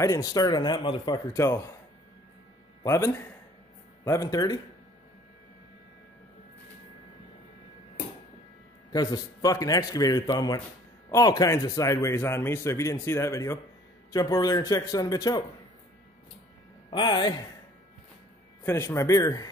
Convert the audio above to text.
I didn't start on that motherfucker till 11, 11:30. Because this fucking excavator thumb went all kinds of sideways on me. So if you didn't see that video, jump over there and check son of a bitch out. I finished my beer.